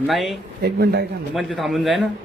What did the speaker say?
नाही. एक मिनिट ऐका ना. मग ते थांबून जाय ना.